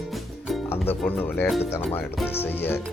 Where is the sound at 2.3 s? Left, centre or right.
Left.